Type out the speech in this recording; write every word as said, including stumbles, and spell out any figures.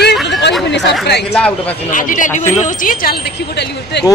ତୋତେ କହିବୁନି, ସରପ୍ରାଇଜ। ଥିଲା, ଆଉ ଗୋଟେ ଫାସିନୋ। ଆଜି ଡେଲିଭରି ହଉଛି, ଚାଲ ଦେଖିବୁ ଡେଲିଭରି।